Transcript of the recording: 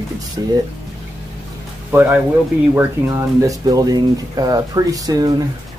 You can see it. But I will be working on this building pretty soon.